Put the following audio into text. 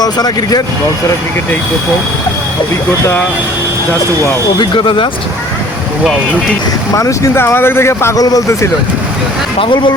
বলসারা cricket. বলসারা cricket এই প্রথম অভিজ্ঞতা, জাস্ট ওয়াও। অভিজ্ঞতা just wow, looking. মানুষ কিন্তু আমাদের দেখে পাগল বলতেছিল, পাগল।